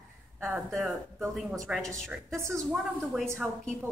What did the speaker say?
The building was registered. This is one of the ways how people